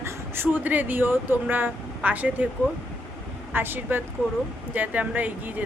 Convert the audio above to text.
শুধরে দিও, তোমরা পাশে থেকো, আশীর্বাদ করো যাতে আমরা এগিয়ে যেতে।